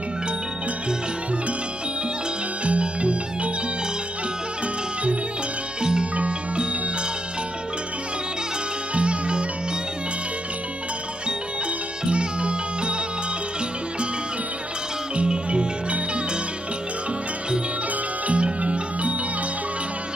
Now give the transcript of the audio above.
(no speech)